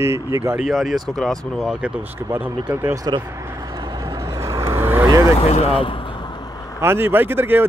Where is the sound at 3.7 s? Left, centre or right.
Right.